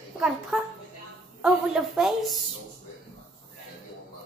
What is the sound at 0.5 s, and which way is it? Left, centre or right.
A woman's voice, centre.